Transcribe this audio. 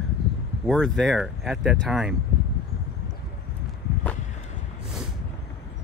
Were there at that time.